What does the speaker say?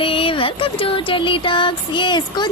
Welcome to Telly Talks. Yes.